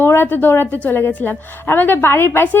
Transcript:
দৌড়াতে দৌড়াতে চলে গেছিলাম। আমাদের বাড়ির পাশে।